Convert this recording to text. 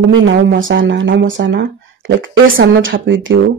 Mi naumwa sana, naumwa sana. Like, yes, I'm not happy with you.